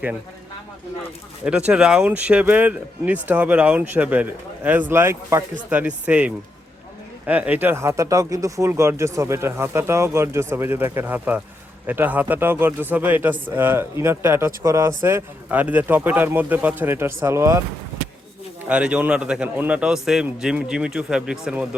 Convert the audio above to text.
দেখেন, এটা হচ্ছে রাউন্ড শেপের, নিচটা হবে রাউন্ড শেপের, as like Pakistani same. হ্যাঁ, এটার হাতাটাও কিন্তু ফুল গর্জাস হবে, এটার হাতাটাও গর্জাস হবে। যে দেখেন হাতা, এটা হাতাটাও গর্জাস হবে। এটা ইনারটা অ্যাটাচ করা আছে। আর এই যে টপ এটার মধ্যে পাচ্ছেন এটার সালোয়ার। আর এই যে ওড়নাটা দেখেন, ওড়নাটাও সেম জিমিচু ফ্যাব্রিক্সের মধ্যে।